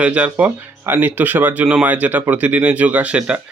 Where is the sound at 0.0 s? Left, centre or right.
Centre.